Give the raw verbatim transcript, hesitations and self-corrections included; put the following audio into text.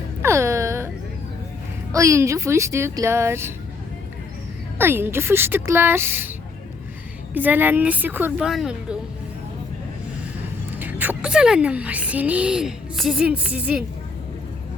Aa, oyuncu fıştıklar. Oyuncu fıştıklar. Güzel annesi kurban oldum. Çok güzel annem var senin. Sizin sizin.